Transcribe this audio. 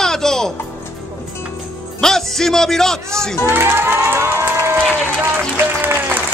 Massimo Pirozzi.